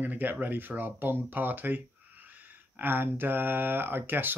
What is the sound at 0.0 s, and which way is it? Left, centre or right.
Speech, right.